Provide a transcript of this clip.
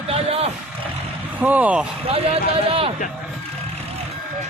โอ้ จอยาจอยา